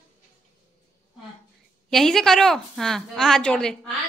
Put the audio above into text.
यहीं से करो। हाँ, हाथ जोड़ दे।